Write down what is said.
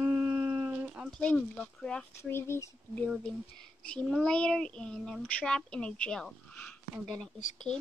I'm playing Blockcraft 3D Building Simulator and I'm trapped in a jail. I'm gonna escape.